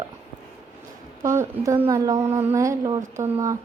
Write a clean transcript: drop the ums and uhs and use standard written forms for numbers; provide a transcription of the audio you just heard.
അപ്പോൾ ഇത് നല്ലോണം ഒന്ന് എല്ലായിടത്തും ഒന്ന്.